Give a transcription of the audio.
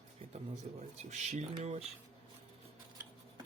Він там називається ущільнювач.